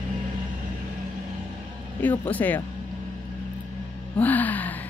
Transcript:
이거 보세요. 와.